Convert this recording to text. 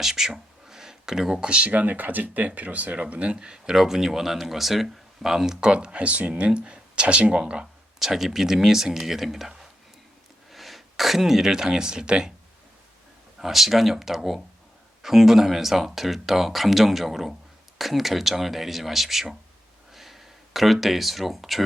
마십시오. 그리고 그 시간을 가질 때 비로소 여러분은 여러분이 원하는 것을 마음껏 할 수 있는 자신감과 자기 믿음이 생기게 됩니다. 큰 일을 당했을 때 시간이 없다고 흥분하면서 들떠 감정적으로 큰 결정을 내리지 마십시오. 그럴 때일수록